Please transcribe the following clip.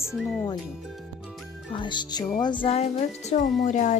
Весною. А що зайве в цьому ряді?